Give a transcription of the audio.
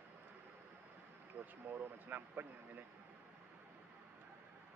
ចូលឈ្មោះរមួយឆ្នាំពេញនេះ។